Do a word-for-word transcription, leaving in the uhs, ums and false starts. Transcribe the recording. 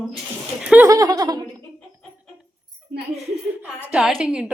Starting.